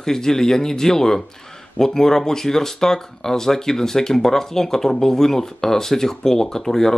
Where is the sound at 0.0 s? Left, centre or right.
Centre.